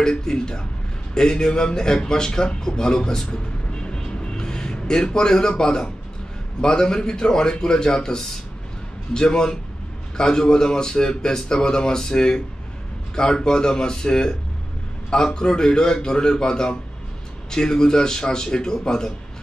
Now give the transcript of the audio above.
3টা। এই নিয়মে আপনি 1 মাস খান, খুব ভালো কাজ করবেন। এরপরে হলো বাদাম। বাদামের ভিতরে অনেকগুলো জাত আছে, যেমন কাজু বাদাম আছে, পেস্তা বাদাম আছে, কাঠবাদাম আছে, আখরোট এটাও এক ধরনের বাদাম, চিলগুজার শ্বাস এটাও বাদাম।